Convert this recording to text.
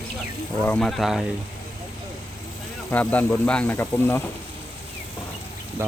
เรามาถ่าย ภาพด้านบนบ้างนะครับผมเนาะ